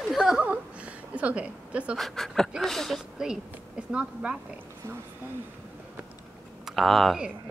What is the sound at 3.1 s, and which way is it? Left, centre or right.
Speech, centre.